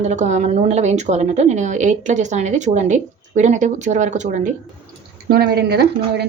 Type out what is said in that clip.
అందులో మనం నూనెలో వేయించుకోవాలన్నట్టు. నేను ఎట్లా చేస్తాను అనేది చూడండి, వీడియోని అయితే చివరి వరకు చూడండి. నూనె వేడింది కదా, నూనె వేడిన.